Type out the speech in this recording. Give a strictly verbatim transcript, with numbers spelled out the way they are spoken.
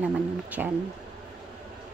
Laman ng tiyan.